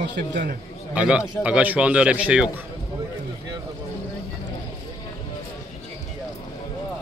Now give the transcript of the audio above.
Bir tane. Aga şu anda öyle bir şey yok.